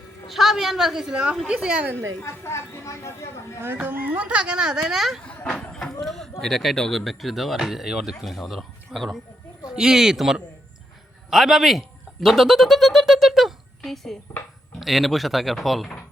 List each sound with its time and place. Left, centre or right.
0.3 s a woman's voice: centre
2.2 s speech: left
3.6 s speech: right; by 5.2 s centre
5.2 s speech: centre
5.5 s a sound: centre
6.0 s a woman's voice: centre